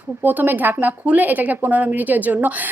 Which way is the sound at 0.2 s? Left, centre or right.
Right.